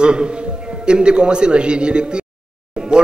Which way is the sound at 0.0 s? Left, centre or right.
Centre.